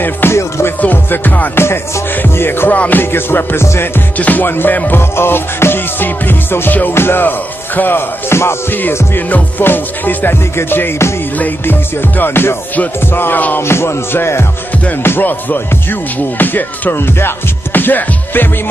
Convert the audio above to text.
And filled with all the contents. Yeah, crime niggas represent just one member of GCP, so show love. Cause my peers fear no foes. It's that nigga JB, ladies, you done know. If the time runs out, then brother, you will get turned out. Yeah. Bury.